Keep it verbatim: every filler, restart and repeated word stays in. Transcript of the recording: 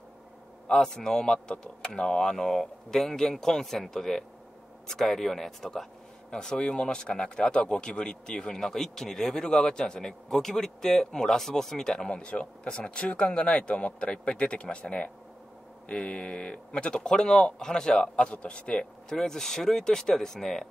アースノーマットとのあの電源コンセントで使えるようなやつとか、なんかそういうものしかなくて、あとはゴキブリっていう風になんか一気にレベルが上がっちゃうんですよね。ゴキブリってもうラスボスみたいなもんでしょ。だからその中間がないと思ったらいっぱい出てきましたね。えーまあ、ちょっとこれの話は後として、とりあえず種類としてはですね。